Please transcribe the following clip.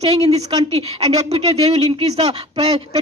Staying in this country, and every day they will increase the price.